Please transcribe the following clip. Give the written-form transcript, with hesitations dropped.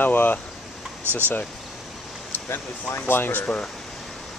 Now, is this a Bentley Flying Spur. Spur.